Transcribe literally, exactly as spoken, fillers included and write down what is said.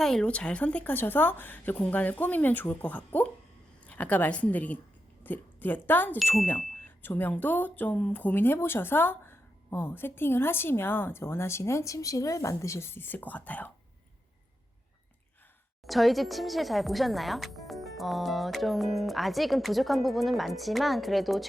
스타일로 잘 선택하셔서 공간을 꾸미면 좋을 것 같고, 아까 말씀드렸던 이제 조명, 조명도 좀 고민해 보셔서 어, 세팅을 하시면 원하시는 침실을 만드실 수 있을 것 같아요. 저희 집 침실 잘 보셨나요? 어, 좀 아직은 부족한 부분은 많지만 그래도.